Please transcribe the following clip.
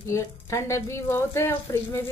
ये ठंड भी बहुत है और फ्रिज में भी।